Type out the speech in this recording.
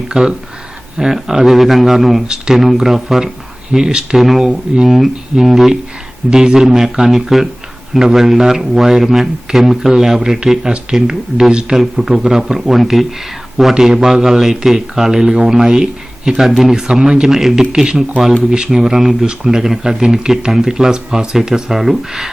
అదేవిధంగాను stenographer, steno Hindi, diesel mechanical and welder, wireman, chemical laboratory assistant, digital photographer వంటి వాటి విభాగాల్లో అయితే ఖాళీలుగా ఉన్నాయి. ఇక దీనికి సంబంధించిన ఎడ్యుకేషన్ క్వాలిఫికేషన్ వివరాన్ని చూసుకుంటే కనుక దీనికి 10th class pass అయితే చాలు.